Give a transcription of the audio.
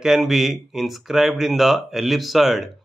Can be inscribed in the ellipsoid.